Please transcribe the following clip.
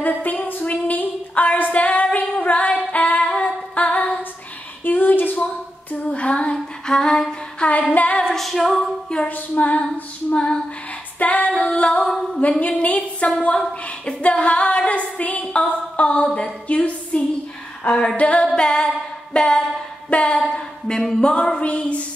The things we need are staring right at us. You just want to hide, hide, hide, never show your smile, smile. Stand alone when you need someone. It's the hardest thing of all that you see are the bad, bad, bad memories.